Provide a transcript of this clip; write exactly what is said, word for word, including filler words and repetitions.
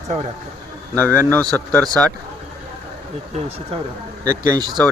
चौऱ्याहत्तर. नव्याण्णव सत्तर साठ एक्क्याऐंशी चौऱ्याहत्तर. एक्क्याऐंशी चौऱ्याहत्तर.